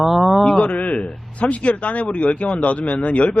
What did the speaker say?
이거를 30개를 따내버리고 10개만 놔두면은 10배.